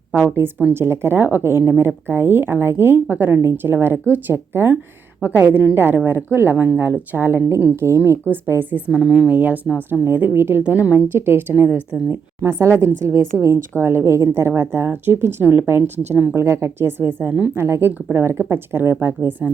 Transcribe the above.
పావు tea spoon జీలకర్ర, ఒక ఎండుమిరపకాయ, అలాగే ఒక 2 ఇంచుల వరకు చెక్క, ఒక 5 నుండి 6 వరకు లవంగాలు చాలండి. ఇంకేమి ఎక్కువ స్పైసెస్ మనం ఏం వేయాల్సిన అవసరం లేదు. వీటితోనే మంచి టేస్ట్ అనేది వస్తుంది. మసాలా దినుసులు వేసి వేయించుకోవాలి. వేగిన తర్వాత చూపించిన ఉల్లిపాయను చిన్న చిన్న ముక్కలుగా కట్ చేసి వేసాను. అలాగే గుప్పెడు వరకు పచ్చి కరివేపాకు వేసాను.